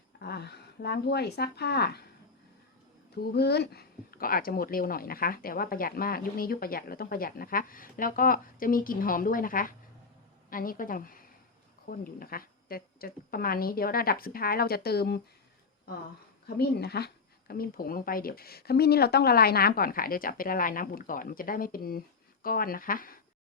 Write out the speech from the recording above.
ล้างถ้วยซักผ้า ถูพื้นก็อาจจะหมดเร็วหน่อยนะคะ แต่ว่าประหยัดมากยุคนี้ยุคประหยัดเราต้องประหยัดนะคะ แล้วก็จะมีกลิ่นหอมด้วยนะคะ อันนี้ก็ยัง ข้นอยู่นะคะจะประมาณนี้เดี๋ยวระดับสุดท้ายเราจะเติม ขมิ้นนะคะขมิ้นผงลงไปเดี๋ยวขมิ้นนี้เราต้องละลายน้ำก่อนค่ะเดี๋ยวจะเอาไปละลายน้ำอุ่นก่อนมันจะได้ไม่เป็นก้อนนะคะ